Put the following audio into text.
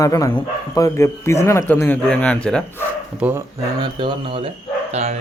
ഇണങ്ങും. അപ്പോൾ ഗപ്പീസിന് ഇണക്കം നിങ്ങൾക്ക് ഞാൻ കാണിച്ചു തരാം. അപ്പോൾ ഞാൻ നേരത്തെ പറഞ്ഞ പോലെ താഴെ.